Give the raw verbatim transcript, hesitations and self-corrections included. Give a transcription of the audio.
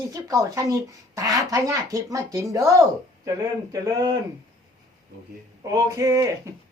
สิบเก้าชนิด ตาพญาทิพย์มากินเด้อ เจริญเจริญ โอเค โอเค